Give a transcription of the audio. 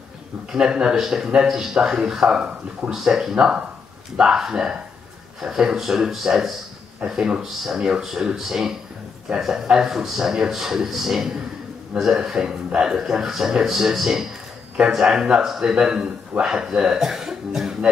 مكنتنا باش داك الناتج الداخلي الخام لكل ساكنة ضاعفناه في 2099 كانت 1999، مازال 2000 من بعد، كان 1999 كانت عندنا تقريبا واحد.